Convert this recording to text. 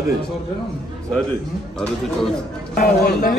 ጸዴ፣ ኧረ ተጫወት።